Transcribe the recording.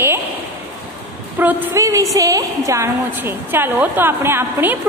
પૃથ્વી વિશે જાણવું છે. ચાલો તો આપણે આપણી